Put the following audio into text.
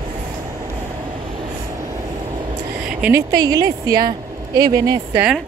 En esta iglesia, Ebenezer,